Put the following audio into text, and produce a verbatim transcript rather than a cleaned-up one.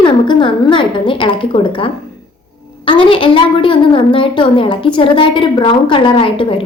നമുക്ക് നന്നായിട്ടൊന്ന് ഇളക്കി കൊടുക്കാം. അങ്ങനെ എല്ലാം കൂടി ഒന്ന് നന്നായിട്ട് ഒന്ന് ഇളക്കി ചെറുതായിട്ടൊരു ബ്രൗൺ കളറായിട്ട് വരും.